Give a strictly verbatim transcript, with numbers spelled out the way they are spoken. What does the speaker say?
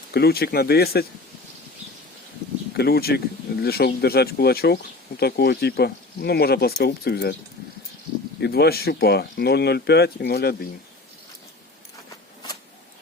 Ключик на десять. Ключик, для щоб держать кулачок, у такого типа. Ну, можна плоскогубці взяти. І два щупа нуль нуль п'ять і нуль один.